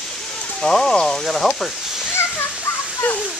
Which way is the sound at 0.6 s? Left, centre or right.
Centre.